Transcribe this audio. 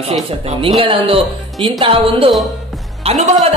ವಿಶೇಷತೆ ನಿಂಗಳ ಒಂದು ಇಂತಹ ಒಂದು ಅನುಭವದ.